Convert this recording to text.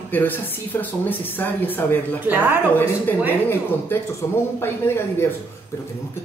Pero esas cifras son necesarias saberlas para poder entender en el contexto. Somos un país mega diverso, pero tenemos que